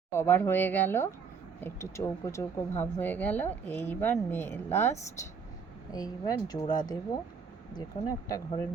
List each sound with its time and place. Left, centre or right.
0.1 s speech: centre